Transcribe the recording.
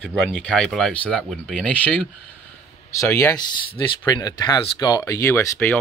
Could run your cable out, so that wouldn't be an issue. So yes, this printer has got a USB.